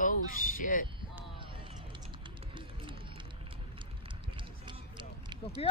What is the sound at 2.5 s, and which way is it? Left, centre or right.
Run, centre.